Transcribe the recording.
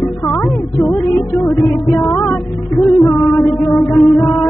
हाय चोरी चोरी प्यार कुमार जो।